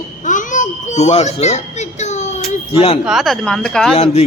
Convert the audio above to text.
Towards Kian. కాదు, అది మంద కాదు.